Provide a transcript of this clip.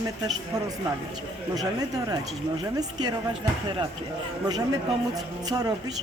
Też porozmawiać, możemy doradzić, możemy skierować na terapię, możemy pomóc, co robić.